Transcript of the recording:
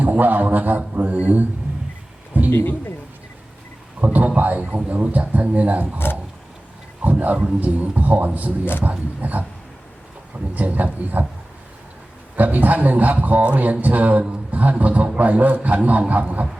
ของเรานะครับ หรือ ที่ คนทั่วไปคงจะรู้จักท่านในนามของ คุณอรุณหญิงพรสุริยพันธ์นะครับ ขอเรียนเชิญครับอีกครับ กับอีกท่านหนึ่งครับ ขอเรียนเชิญท่านพลโทไกรฤกษ์ขันทองคำครับ